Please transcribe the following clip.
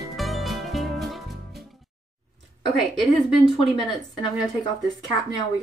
Okay, it has been 20 minutes and I'm going to take off this cap now. We